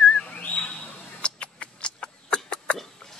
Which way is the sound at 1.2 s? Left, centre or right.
Left.